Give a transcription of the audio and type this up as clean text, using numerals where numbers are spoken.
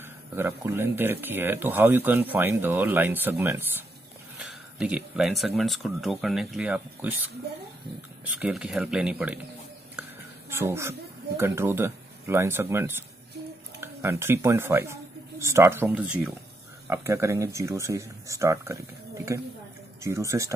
अगर आपको लेंथ दे रखी है तो how you can find the line segments. देखिए, लाइन सेगमेंट्स को ड्रॉ करने के लिए आपको इस स्केल की हेल्प लेनी पड़ेगी। So you can draw the line segments and 3.5 start from the zero. आप क्या करेंगे, जीरो से स्टार्ट करेंगे, ठीक है, जीरो से।